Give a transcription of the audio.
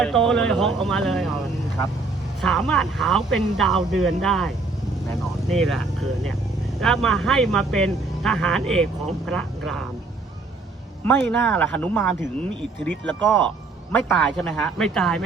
โตเลยเหาะออกมาเลย ครับ สามารถหาวเป็นดาวเดือนได้ แน่นอน นี่แหละคือเนี่ยแล้วมาให้มาเป็นทหารเอกของพระราม ไม่น่าละหนุมานถึงมีอิทธิฤทธิ์แล้วก็ไม่ตายใช่ไหมฮะ ไม่ตาย